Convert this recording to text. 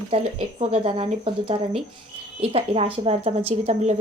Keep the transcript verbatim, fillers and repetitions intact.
ఎక్కువగా ధనాన్ని పొందుతారండి. ఇక ఈ రాశి వారు తమ జీవితంలో.